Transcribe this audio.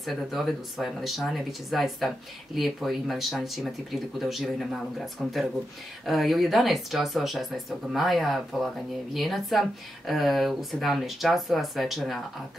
Sve da dovedu svoje mališane, bit će zaista lijepo i mališani će imati priliku da uživaju na malom gradskom trgu. I u 11 časova 16. Maja polaganje vijenaca, u 17 časova svečana.